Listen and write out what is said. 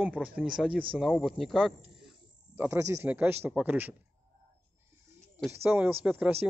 Просто не садится на обод никак. Отвратительное качество покрышек. То есть в целом велосипед красивый.